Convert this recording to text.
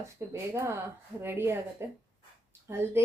ಅಷ್ಟು ಬೇಗ ರೆಡಿ ಆಗುತ್ತೆ. ಅಲ್ಲದೆ.